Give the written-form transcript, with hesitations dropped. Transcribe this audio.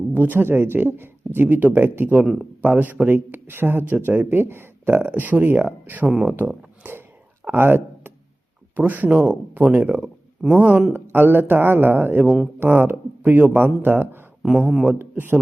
বোঝা যায় যে জীবিত ব্যক্তিগণ পারস্পরিক সাহায্য চাইবে, তা শরিয়া সম্মত। আয়াত প্রশ্ন 15, মহান আল্লাহ তাআলা এবং তাঁর প্রিয় বান্দা মোহাম্মদ।